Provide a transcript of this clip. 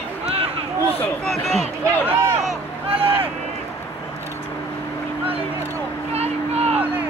Buttalo! Ora!